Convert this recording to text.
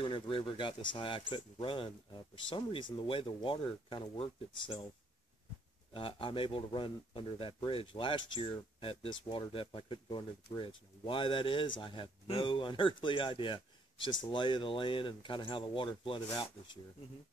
Whenever the river got this high, I couldn't run. For some reason, the way the water kind of worked itself, I'm able to run under that bridge. Last year, at this water depth, I couldn't go under the bridge. Now, why that is, I have no unearthly idea. It's just the lay of the land and kind of how the water flooded out this year.